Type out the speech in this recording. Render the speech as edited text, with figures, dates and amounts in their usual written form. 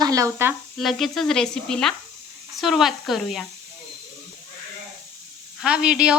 घालवता लगेचच रेसिपीला सुरुवात करूया. हा व्हिडिओ.